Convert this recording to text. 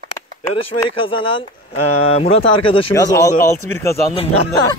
Yarışmayı kazanan Murat arkadaşımız Yaz oldu. 6-1 kazandım bunda.